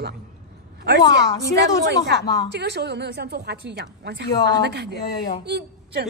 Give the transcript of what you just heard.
而且你再摸一下，这个手有没有像坐滑梯一样往下滑的感觉？有有有。一整。